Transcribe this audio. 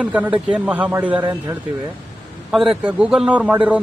ಕನ್ನಡಕ್ಕೆ ಏನ್ ಮಹಾ ಮಾಡಿದ್ದಾರೆ ಅಂತ ಹೇಳ್ತೀವಿ. ಆದ್ರೆ ಗೂಗಲ್ನವ್ರು ಮಾಡಿರೋ.